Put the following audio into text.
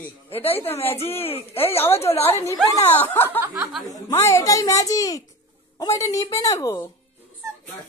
এটাই তো ম্যাজিক। এই আবার চলো, আরে নিবে না মা, এটাই ম্যাজিক। ও মা, এটা নিবে না গো।